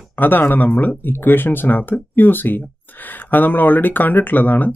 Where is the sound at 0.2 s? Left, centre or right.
Left.